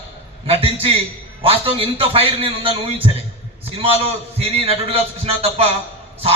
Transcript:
నటించి వాస్తవం ఇంత ఫైర్ నేను ఉందని ఊహించలే. సినిమాలో సినీ నటుడిగా చూసినా తప్ప.